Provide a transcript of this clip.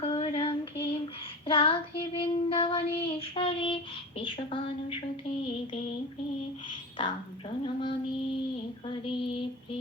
গৌরাঙ্গীं Radhe বৃন্দাবনেশ্বরী বৃষভানুসুতে Devi তাং প্রণমামি হরিপ্রিয়ে।